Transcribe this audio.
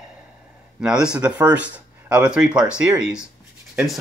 Now this is the first of a three-part series. And